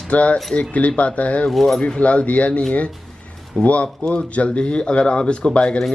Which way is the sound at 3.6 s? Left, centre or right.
Left.